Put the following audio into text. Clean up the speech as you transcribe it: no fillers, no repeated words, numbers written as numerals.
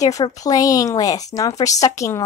They're for playing with, not for sucking